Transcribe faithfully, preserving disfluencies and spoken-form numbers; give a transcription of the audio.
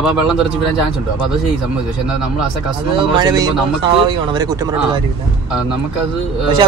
അപ്പോൾ വെള്ളം തെറിച്ച് വീഴാൻ ചാൻസ് ഉണ്ട്. അപ്പോൾ അത് ശരി, സമ്മതിച്ചു. പക്ഷേ എന്നാൽ നമ്മൾ as A customer നമ്മൾ ചെല്ലുമ്പോൾ നമുക്ക് സ്വാഭാവികമാണ്, അവരെ കുറ്റം പറഞ്ഞിട്ട് കാര്യമില്ല. ആ, നമുക്കത് പക്ഷെ.